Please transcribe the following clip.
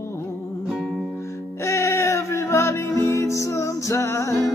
Everybody needs some time.